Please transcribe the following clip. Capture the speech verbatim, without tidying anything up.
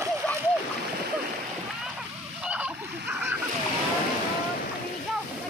Three, go.